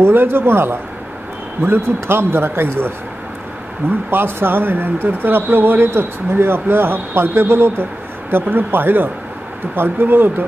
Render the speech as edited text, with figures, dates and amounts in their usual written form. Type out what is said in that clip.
बोलायचं कोणाला? म्हटलं तू थांब जरा काही दिवस. म्हणून 5-6 महिन्यानंतर तर आपलं वर येतच, म्हणजे आपलं हा पाल्पेबल होतं, त्याप्रमाणे पाहिलं तर पाल्पेबल होतं.